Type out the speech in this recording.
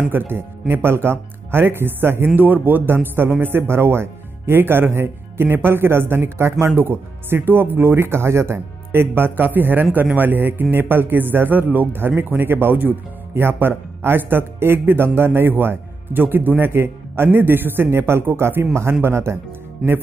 करते हैं। नेपाल का हर एक हिस्सा हिंदू और बौद्ध धर्म स्थलों में से भरा हुआ है। यही कारण है कि नेपाल की राजधानी काठमांडू को city of glory कहा जाता है। एक बात काफी हैरान करने वाली है कि नेपाल के ज्यादातर लोग धार्मिक होने के बावजूद यहाँ पर आज तक एक भी दंगा नहीं हुआ है, जो कि दुनिया के अन्य देशों से नेपाल को काफी महान बनाता है।